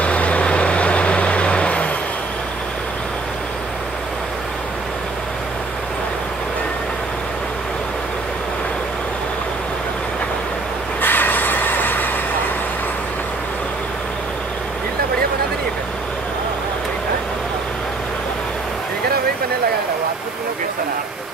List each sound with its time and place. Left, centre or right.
0.0 s vehicle: left
11.0 s vehicle: left